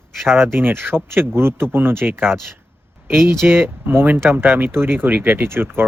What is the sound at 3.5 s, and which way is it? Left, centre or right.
Speech, right.